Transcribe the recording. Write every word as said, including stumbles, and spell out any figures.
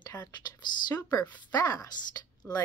Attached super fast. Like.